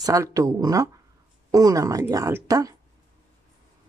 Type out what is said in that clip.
Salto 1, una maglia alta.